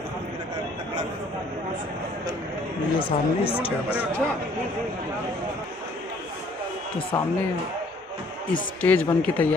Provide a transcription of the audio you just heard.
ये सामने स्टेज, तो सामने स्टेज बन के तैयार।